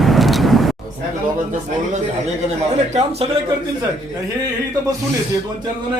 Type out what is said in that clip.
तुमच्या दोघांचं बोलणं झालंय का नाही मला? नाही, काम सगळे करतील साहेब. हे हे इथं बसून येते दोन चार जण.